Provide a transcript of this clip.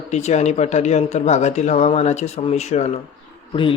पट्टीचे आणि पठारी अंतर्भागातील हवामानाचे संमिश्रण. पुढील.